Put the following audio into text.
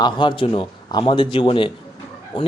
হওয়ার জন্য আমাদের জীবনে।